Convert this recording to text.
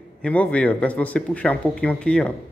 remover, ó. Basta você puxar um pouquinho aqui, ó.